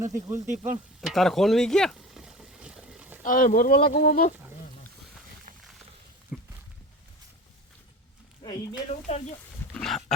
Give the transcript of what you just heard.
નથી ખુલતી પણ. તો તારે ખોલવી ગયા? અરે મોરવા લાગુ મામા. ઈ બેલ ઉતારજો.